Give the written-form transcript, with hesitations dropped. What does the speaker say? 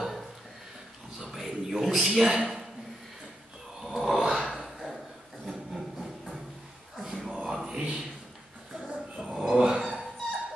Unsere beiden Jungs hier. So. Ja, nicht? So.